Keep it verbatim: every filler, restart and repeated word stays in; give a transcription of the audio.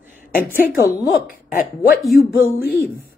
And take a look at what you believe.